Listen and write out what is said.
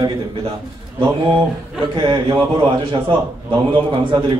됩니다. 너무 이렇게 영화 보러 와주셔서 너무너무 감사드리고.